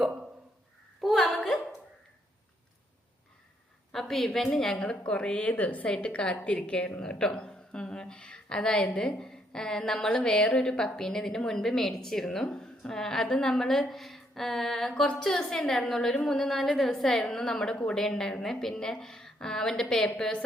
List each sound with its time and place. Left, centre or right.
1.0 s a sound: centre
3.9 s a woman's voice: centre
4.8 s a woman's voice: left